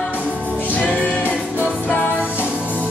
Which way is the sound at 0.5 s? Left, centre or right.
Left.